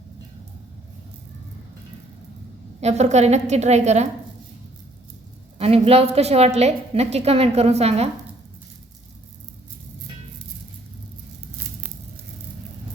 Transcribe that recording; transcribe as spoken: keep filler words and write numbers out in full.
या प्रकारे नक्की ट्राय करा आणि ब्लाऊज कसे वाटले नक्की कमेंट करून सांगा.